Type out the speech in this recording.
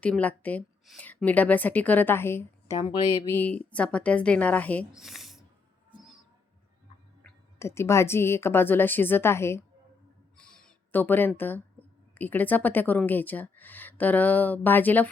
लागते. मी डब्यासाठी करत आहे, त्यामुळे मी चपात्याच देणार आहे. तर ती भाजी एका बाजूला शिजत आहे, तोपर्यंत इकडे चपात्या करून घ्यायच्या. तर भाजीला.